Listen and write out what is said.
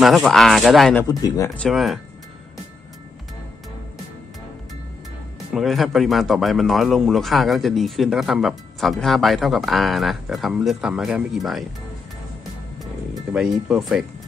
มาเท่ากับ R ก็ได้นะพูดถึงอะใช่ไหม มันก็ให้ปริมาณต่อใบมันน้อยลงมูลค่าก็จะดีขึ้นแล้วก็ทำแบบ35ใบเท่ากับ R นะแต่ทำเลือกทำมาแค่ไม่กี่ใบ แต่ใบนี้ perfect.